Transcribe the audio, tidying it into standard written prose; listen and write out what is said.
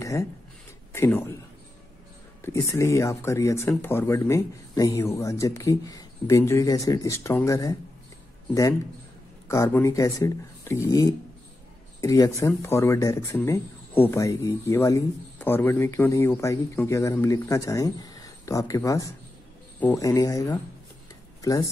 है फिनॉल, तो इसलिए आपका रिएक्शन फॉरवर्ड में नहीं होगा। जबकि benzoic acid stronger है then carbonic acid, तो ये reaction forward direction में हो पाएगी। ये वाली फॉरवर्ड में क्यों नहीं हो पाएगी? क्योंकि अगर हम लिखना चाहें तो आपके पास ONA आएगा प्लस।